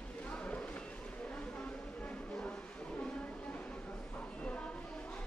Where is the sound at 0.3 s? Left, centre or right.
Centre.